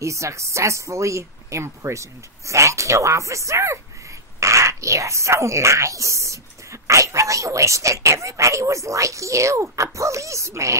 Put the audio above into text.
He's successfully imprisoned. Thank you, officer. You're so nice. I really wish that everybody was like you, a policeman.